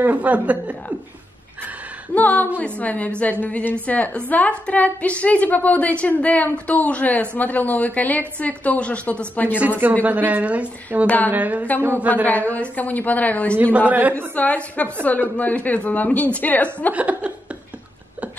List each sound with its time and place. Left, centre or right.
0.0 s speech: right
2.1 s a woman's voice: left
10.0 s speech: right
11.1 s a woman's voice: left
11.3 s speech: right
12.3 s a woman's voice: left
13.7 s speech: right
14.3 s a woman's voice: left
16.9 s speech: right